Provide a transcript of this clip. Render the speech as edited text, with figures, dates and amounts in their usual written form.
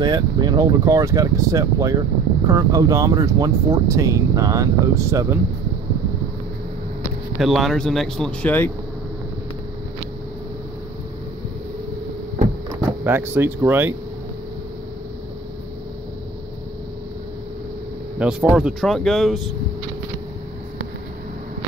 Being an older car, it's got a cassette player. Current odometer is 114,907. Headliner's in excellent shape. Back seat's great. Now, as far as the trunk goes,